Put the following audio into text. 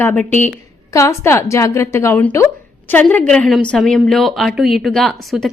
కాబట్టి కాస్త జాగ్రత్తగా ఉంటూ చంద్రగ్రహణం సమయంలో అటు ఇటుగా.